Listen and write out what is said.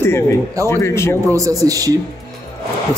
Teve. É um anime bom pra você assistir.